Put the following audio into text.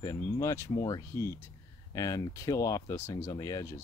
In much more heat and kill off those things on the edges.